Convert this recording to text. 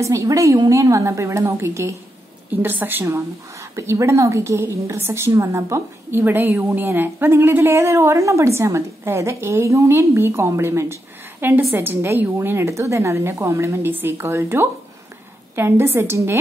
ഇവിടെ യൂണിയൻ വന്നപ്പോൾ ഇവിടെ നോക്കിക്കേ, ഇന്റർസെക്ഷൻ വന്നു. അപ്പൊ ഇവിടെ നോക്കിക്കേ, ഇന്റർസെക്ഷൻ വന്നപ്പം ഇവിടെ യൂണിയൻ ആയി. അപ്പൊ നിങ്ങൾ ഇതിൽ ഏതൊരു ഒരെണ്ണം പഠിച്ചാൽ മതി. അതായത് A union B complement, രണ്ട് സെറ്റിന്റെ യൂണിയൻ എടുത്തു, then അതിന്റെ complement is equal to രണ്ട് സെറ്റിന്റെ.